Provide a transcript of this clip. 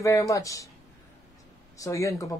Very much. So yun, kung